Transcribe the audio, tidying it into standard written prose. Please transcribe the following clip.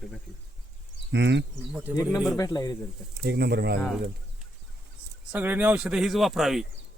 एक नंबर भेटला रिझल्ट. एक नंबर मिळाला रिझल्ट. सगळ्यांनी औषधं हीच वापरावी.